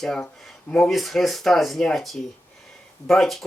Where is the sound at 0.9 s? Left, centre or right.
Centre.